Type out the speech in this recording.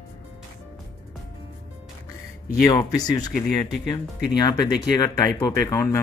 ये office use के लिए है, ठीक है। फिर यहाँ पे देखिएगा type of account में।